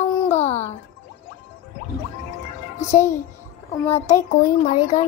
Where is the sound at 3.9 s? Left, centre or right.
Left.